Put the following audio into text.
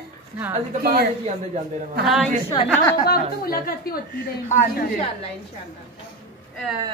हाँ। ਅਸੀਂ ਤਾਂ ਬਾਅਦ ਵਿੱਚ ਹੀ ਆਂਦੇ ਜਾਂਦੇ ਰਵਾਂਗੇ। हाँ, इंशाल्लाह होगा, अब तो मुलाकातें होती रहेंगी। हाँ जी। इंशाल्लाह, इंशाल्लाह।